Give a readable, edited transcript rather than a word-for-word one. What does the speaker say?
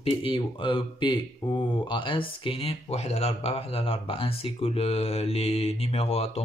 P و As كاينين 1/4 1/4، ainsi que les numéros.